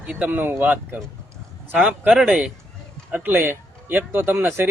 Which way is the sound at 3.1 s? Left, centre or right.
Right.